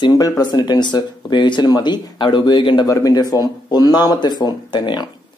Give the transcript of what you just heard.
Simple present tense ഉപയോഗിച്ചാൽ മതി. അവിടെ ഉപയോഗിക്കേണ്ട വെർബിന്റെ ഫോം ഒന്നാമത്തെ ഫോം തന്നെയാണ്.